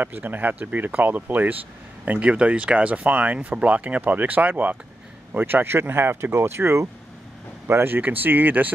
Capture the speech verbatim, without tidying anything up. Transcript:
Is gonna have to be to call the police and give these guys a fine for blocking a public sidewalk, which I shouldn't have to go through. But as you can see, this